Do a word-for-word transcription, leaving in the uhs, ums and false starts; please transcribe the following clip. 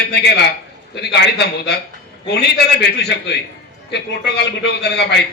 प्रयत्न केला तर ती गाडी थांबवतात. कोणी त्यांना भेटू शकतोय. ते प्रोटोकॉल बिटोकॉल त्यांना काय माहित.